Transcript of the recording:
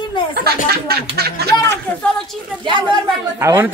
Me decía cuando íbamos. Vieran que solo chistes ya, Norma. ¿A vos no